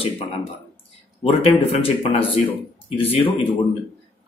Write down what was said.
பண்ணலான்னு பாருங்க. ஒரு டைம் டிஃப்ரென்ஷியேட் பண்ணால் 0, இது 0, இது 1.